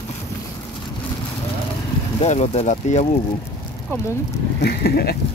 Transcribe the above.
De los de la tía Bubu. Común.